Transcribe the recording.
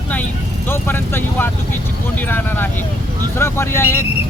नाही तोपर्यंत ही वाहतुकीची कोंडी राहणार आहे. दुसरा पर्याय एक.